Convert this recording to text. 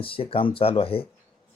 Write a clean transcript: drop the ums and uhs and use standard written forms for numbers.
काम चालू आहे.